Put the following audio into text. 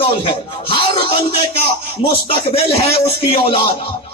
कौन है? हर बंदे का मुस्तकबिल है उसकी औलाद।